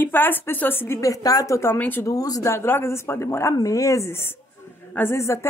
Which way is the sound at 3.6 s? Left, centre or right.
Left.